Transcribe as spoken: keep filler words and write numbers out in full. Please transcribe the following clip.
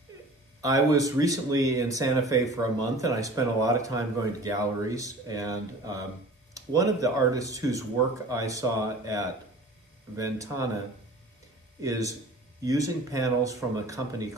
I was recently in Santa Fe for a month, and I spent a lot of time going to galleries, and um, one of the artists whose work I saw at Ventana is using panels from a company.